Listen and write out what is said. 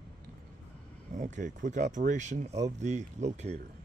Okay, quick operation of the locator.